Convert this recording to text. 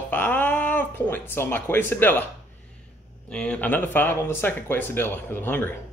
5 points on my quesadilla. And another 5 on the second quesadilla because I'm hungry.